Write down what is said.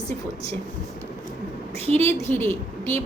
হচ্ছে ধীরে ধীরে, ডে।